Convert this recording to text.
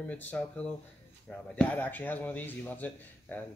Pyramid style pillow. My dad actually has one of these. He loves it. And